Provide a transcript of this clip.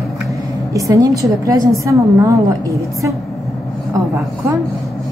I sa njim ću da pređem samo malo ivice. Ovako.